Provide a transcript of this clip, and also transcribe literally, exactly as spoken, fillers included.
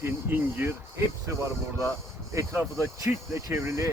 İncir hepsi var burada. Etrafı da çitle çevrili.